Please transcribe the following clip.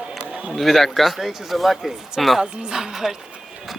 Bir dakika. Sphinx is a lucky. No. Ağzımıza var.